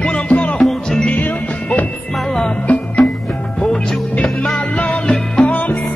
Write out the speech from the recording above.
When I'm gonna hold you near, oh, it's my love. Hold you in my lonely arms.